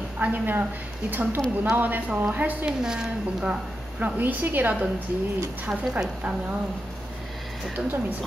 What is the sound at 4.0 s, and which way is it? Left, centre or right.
Speech, right.